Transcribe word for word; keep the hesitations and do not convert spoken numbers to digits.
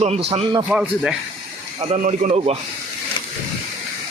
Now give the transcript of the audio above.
ಒಂದು ಸಣ್ಣ ಫಾಲ್ಸ್ ಇದೆ, ಅದನ್ನು ನೋಡಿಕೊಂಡು ಹೋಗುವ.